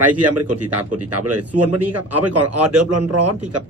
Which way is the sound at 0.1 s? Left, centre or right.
Right.